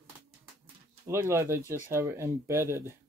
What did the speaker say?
It looks like they just have it embedded.